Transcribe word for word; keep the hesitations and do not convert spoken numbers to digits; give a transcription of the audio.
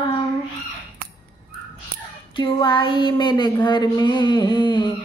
क्यों आई मेरे घर में।